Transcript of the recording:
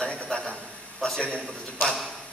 Saya katakan, pasien yang tercepat.